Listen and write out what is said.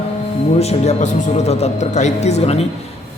मूळ षड्जापासून सुरुवात होतात, तर काही तीच गाणी.